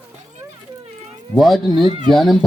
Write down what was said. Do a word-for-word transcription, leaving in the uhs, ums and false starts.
వాటిని ధ్యానింప.